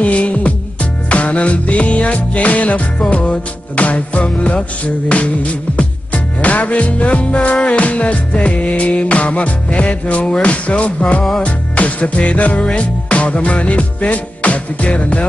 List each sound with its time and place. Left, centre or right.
0.0 s music: left